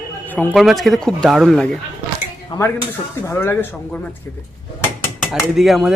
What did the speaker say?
শঙ্কর মাছ খেতে খুব দারুণ লাগে আমার, কিন্তু সত্যি ভালো লাগে শঙ্কর মাছ খেতে। আর এদিকে আমাদের।